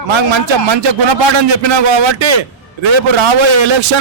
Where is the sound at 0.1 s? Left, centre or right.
Right.